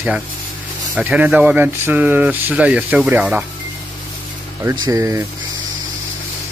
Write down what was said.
天，啊，天天在外面吃，实在也受不了了，而且。